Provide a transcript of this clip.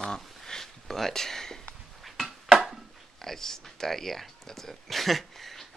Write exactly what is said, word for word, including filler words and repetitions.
But I, that, yeah, that's it.